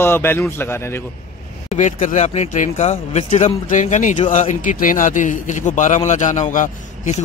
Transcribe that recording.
Balloons लगा रहे हैं। देखो वेट कर रहे हैं अपनी ट्रेन का, विस्टाडोम ट्रेन का नहीं, जो इनकी ट्रेन आती है, किसी को बारामूला जाना होगा, किसी को।